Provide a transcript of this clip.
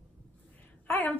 Hi, I'm